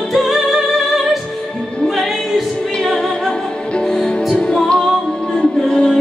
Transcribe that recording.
You raise me up to more than I.